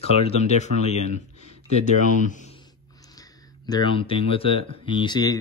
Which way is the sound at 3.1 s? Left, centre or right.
Centre.